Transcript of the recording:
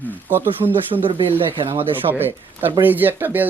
কত সুন্দর সুন্দর বেল দেখেন আমাদের শপে। তারপরে এই যে একটা বেল।